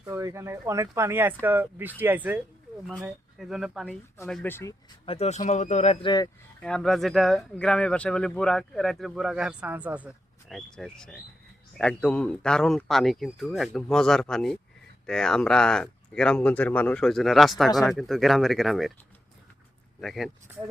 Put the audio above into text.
তো এখানে অনেক পানি, আজকে বৃষ্টি আইছে, মানে সেই জন্য পানি অনেক বেশি। হয়তো সম্ভবত রাত্রে আমরা যেটা গ্রামের ভাষায় বলি বুরাক, রাত্রে বুরাক আসার চান্স আছে। আচ্ছা আচ্ছা, একদম দারুণ পানি কিন্তু, একদম মজার পানি। তে আমরা গ্রামগঞ্জের মানুষ, ওই জন্য রাস্তা করা কিন্তু গ্রামের গ্রামের। দেখেন।